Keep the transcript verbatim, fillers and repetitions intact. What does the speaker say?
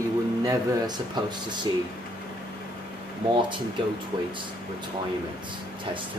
We were never supposed to see Martin Goldthwaite's retirement testimony.